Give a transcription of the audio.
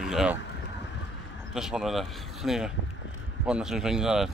We go. Just wanted to clear one or two things at a